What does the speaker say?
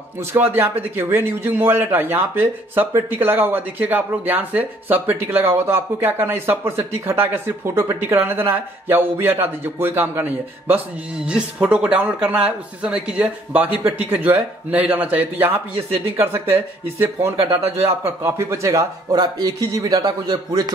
उसके बाद यहाँ पे देखिए when using mobile data, यहाँ पे सब पे टिक लगा हुआ, देखिएगा आप लोग ध्यान से, सब पे टिक लगा हुआ। तो आपको क्या करना है, सब पर से टिक हटा के सिर्फ फोटो पे टिक रहने देना है, या वो भी हटा दीजिए, कोई काम का नहीं है। बस जिस फोटो को डाउनलोड करना है उसी समय कीजिए, बाकी पे टिक जो है नहीं रहना चाहिए। तो यहाँ पे ये सेटिंग कर सकते हैं, इससे फोन का डाटा जो है आपका काफी बचेगा और आप 1 ही GB data को जो है पूरे